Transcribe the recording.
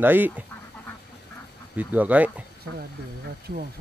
Đấy. Vịt được đấy. Chắc là đuổi vào chuồng.